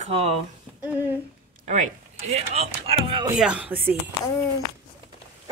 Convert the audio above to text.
Call. All right. Yeah, oh, I don't know. Yeah, let's see.